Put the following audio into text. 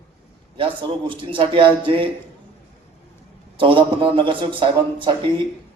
या सर्व गोष्टींसाठी आज जे 14-15 नगरसेवक साहेबांसाठी.